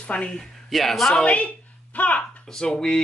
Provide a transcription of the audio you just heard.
Funny. Yeah, Lollipop. So we